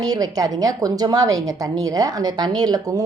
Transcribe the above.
தண்ணீர் வைக்காதீங்க, கொஞ்சமாக வைங்க தண்ணீரை. அந்த தண்ணீரில் குங்குமம்.